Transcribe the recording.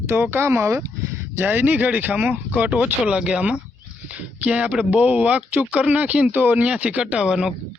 તો કામ આવે, જાય નહીં ઘડી ખામો, કટ ઓછો લાગે આમાં. ક્યાંય આપણે બહુ વાકચૂક કરી નાખીને તો ત્યાંથી કટાવવાનો.